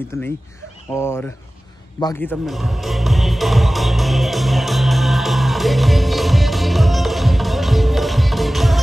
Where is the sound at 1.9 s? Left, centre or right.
Centre.